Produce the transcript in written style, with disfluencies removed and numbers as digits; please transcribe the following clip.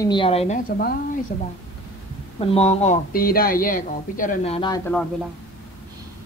มีอะไรนะสบายสบาย มันมองออกตีได้แยกออกพิจารณาได้ตลอดเวลา